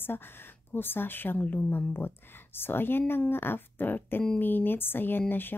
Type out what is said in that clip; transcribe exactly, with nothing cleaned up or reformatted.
Kusa siyang lumambot. So, ayan na nga, after ten minutes, ayan na siya.